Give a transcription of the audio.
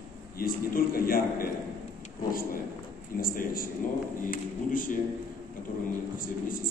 Есть не только яркое прошлое и настоящее, но и будущее, которое мы все вместе.